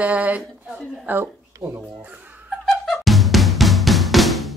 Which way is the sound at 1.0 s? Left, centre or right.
Right.